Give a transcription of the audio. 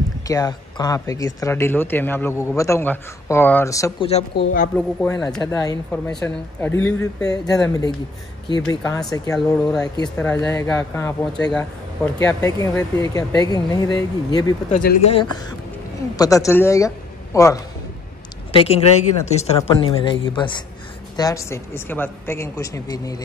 क्या कहाँ पे किस तरह डील होती है मैं आप लोगों को बताऊंगा। और सब कुछ आपको आप लोगों को है ना ज़्यादा इन्फॉर्मेशन डिलीवरी पे ज़्यादा मिलेगी कि भाई कहाँ से क्या लोड हो रहा है, किस तरह जाएगा, कहाँ पहुँचेगा और क्या पैकिंग रहती है, क्या पैकिंग नहीं रहेगी, ये भी पता चल जाएगा। और पैकिंग रहेगी ना तो इस तरह पन्नी में रहेगी, बस that's it. इसके बाद पैकिंग कुछ नहीं भी नहीं रहेगी।